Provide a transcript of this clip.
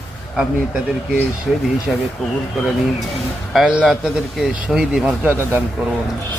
আপনি তাদেরকে শহীদ হিসাবে কবুল করে নিন। আল্লাহ, তাদেরকে শহীদি মর্যাদা দান করুন।